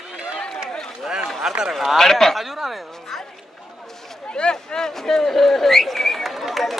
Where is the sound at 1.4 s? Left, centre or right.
Right.